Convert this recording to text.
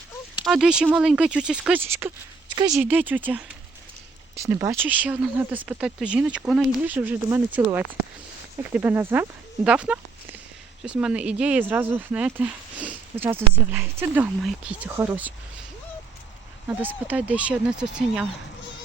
А де ще маленька тютя? Скажи, скажи, де тютя? Ж не бачу ще одну, треба спитати ту жіночку, вона і ліже вже до мене цілуватися. Як тебе назвем? Дафна? Щось в мене ідеї зразу, знаєте, зразу з'являються. Дома які це хороші. Треба спитати, де ще одне цуценя.